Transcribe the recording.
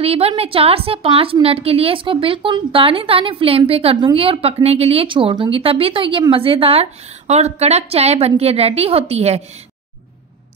तकरीबन मैं 4 से 5 मिनट के लिए इसको बिल्कुल दाने दाने फ्लेम पे कर दूंगी और पकने के लिए छोड़ दूंगी, तभी तो ये मज़ेदार और कड़क चाय बनके रेडी होती है।